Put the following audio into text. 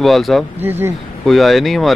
इकबाल साहब। जी। कोई आए नहीं हमारे।